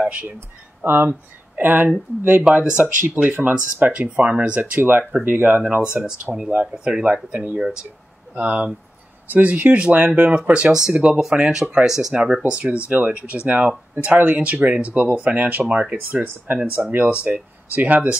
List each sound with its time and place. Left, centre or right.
0.8 s speech: right
5.8 s speech: right
6.3 s speech: centre
6.7 s speech: right
7.5 s speech: centre
8.4 s speech: right
10.7 s speech: centre; by 15.6 s right
15.7 s speech: centre
16.1 s speech: right